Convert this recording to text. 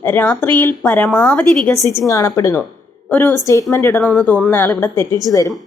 രാത്രിയിൽ പരമാവധി വികസിച്ചും കാണപ്പെടുന്നു. ഒരു സ്റ്റേറ്റ്മെൻറ്റ് ഇടണമെന്ന് തോന്നുന്ന ആൾ ഇവിടെ തെറ്റിച്ചു തരും.